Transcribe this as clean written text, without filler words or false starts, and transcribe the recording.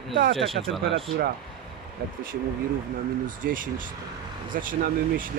Taka 10, temperatura, jak to się mówi, równa, minus 10. Zaczynamy myśleć.